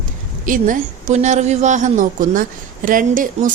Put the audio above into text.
ഇന്ന് പുനർവിവാഹം നോക്കുന്ന രണ്ട്.